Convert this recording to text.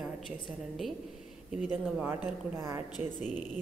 Add చేశానండి. ఈ విధంగా వాటర్ కూడా యాడ్ చేసి.